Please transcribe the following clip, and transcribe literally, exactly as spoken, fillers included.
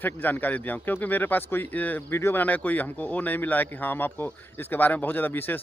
जानकारी दिया हूँ, क्योंकि मेरे पास कोई वीडियो बनाने का कोई हमको वो नहीं मिला है कि हाँ हम आपको इसके बारे में बहुत ज़्यादा विशेष।